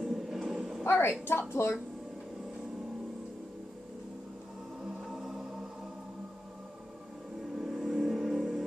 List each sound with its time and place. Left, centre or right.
0.0 s dog: centre
0.8 s a woman's voice: left
1.6 s speech: left
5.2 s music: centre
7.5 s a sound: centre